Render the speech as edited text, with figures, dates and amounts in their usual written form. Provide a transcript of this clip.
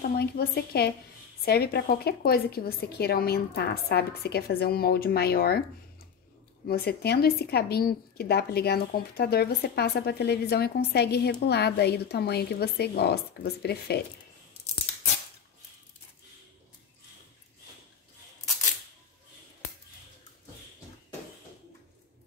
Tamanho que você quer. Serve pra qualquer coisa que você queira aumentar, sabe? Que você quer fazer um molde maior. Você tendo esse cabinho que dá pra ligar no computador, você passa pra televisão e consegue regular daí do tamanho que você gosta, que você prefere.